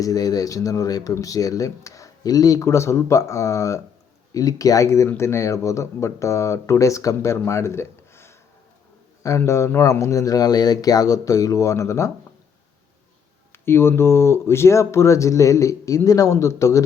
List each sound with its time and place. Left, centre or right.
0.0 s speech: left
9.2 s speech: left
13.5 s speech: left